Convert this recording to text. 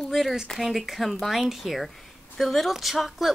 Litters kind of combined here. The little chocolate